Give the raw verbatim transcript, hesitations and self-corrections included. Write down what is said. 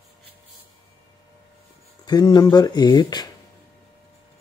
Pin number eight.